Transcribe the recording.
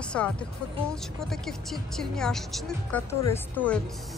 Полосатых футболочек, вот таких тельняшечных, которые стоят